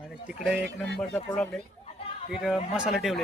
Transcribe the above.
आणि तिकडे एक नंबरचा प्रोडक्ट आहे, तिथं मसाले ठेवले.